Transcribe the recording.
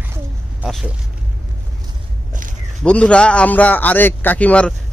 আসো। বন্ধুরা, আমরা আরেক কাকিমার